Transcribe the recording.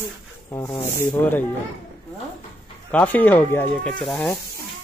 हाँ, अभी हो रही है, काफ़ी हो गया ये कचरा है।